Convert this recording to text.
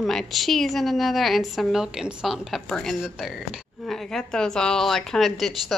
My cheese in another, and some milk and salt and pepper in the third. All right, I got those all. I kind of ditched